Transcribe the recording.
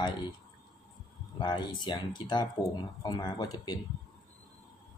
ลายเสียงกีตาร์โปร่งเข้ามาก็จะเป็น